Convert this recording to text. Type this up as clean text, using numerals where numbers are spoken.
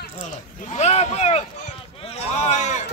Ăla.